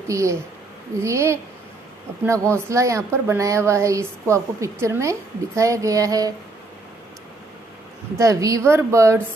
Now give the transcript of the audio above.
है। ये अपना घोंसला यहाँ पर बनाया हुआ है, इसको आपको पिक्चर में दिखाया गया है। The weaver birds.